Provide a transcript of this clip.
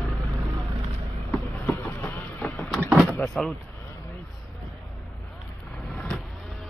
Vă salut!